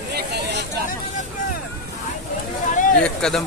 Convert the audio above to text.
एक कदम।